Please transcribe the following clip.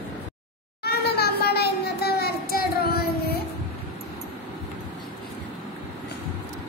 ഇതാണ് നമ്മുടെ ഇന്നത്തെ വരച്ച ഡ്രോയിങ്.